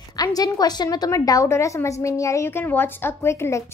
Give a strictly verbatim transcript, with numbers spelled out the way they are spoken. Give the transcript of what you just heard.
And Jin question में तुम्हें doubt हो रहा है, समझ में नहीं आ रहा है, you can watch a quick lecture.